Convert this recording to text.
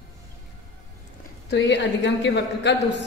तो ये अधिगम के वक्र का दूसरा।